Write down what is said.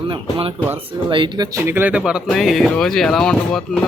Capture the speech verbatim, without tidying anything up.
మనకు వరుసగా లైట్గా చినుకులు అయితే పడుతున్నాయి. ఈ రోజు ఎలా ఉండబోతుందో.